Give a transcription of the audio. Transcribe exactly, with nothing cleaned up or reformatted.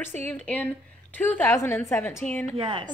Received in two thousand seventeen. Yes.